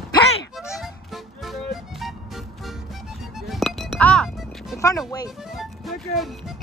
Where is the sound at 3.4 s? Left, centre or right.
Centre.